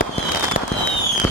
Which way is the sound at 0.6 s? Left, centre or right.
Left.